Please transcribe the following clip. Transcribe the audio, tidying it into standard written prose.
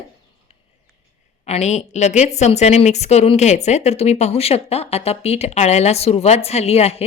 आणि लगेच चमच्याने मिक्स करून घ्यायचं आहे. तर तुम्ही पाहू शकता, आता पीठ आळायला सुरुवात झाली आहे.